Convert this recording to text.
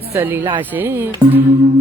14 လရှင်။